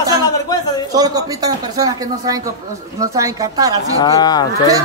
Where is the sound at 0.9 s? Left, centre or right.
Centre.